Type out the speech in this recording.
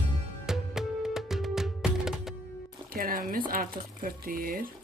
Kələmimiz artıq pörtləyir.